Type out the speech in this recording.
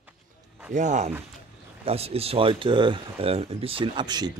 Ja, das ist heute ein bisschen Abschied.